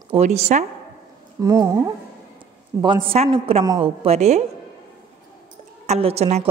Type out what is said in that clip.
ଓଡ଼ିଶା। ମୁଁ ବଂଶାନୁକ୍ରମ ଉପରେ ଆଲୋଚନା।